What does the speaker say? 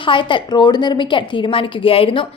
സഹായത്താൽ റോഡ് നിർമ്മിക്കാൻ തീരുമാനിക്കുകയായിരുന്നു.